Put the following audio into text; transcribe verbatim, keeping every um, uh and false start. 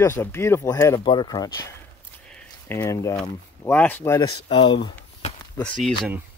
Just a beautiful head of Buttercrunch. And um, last lettuce of the season.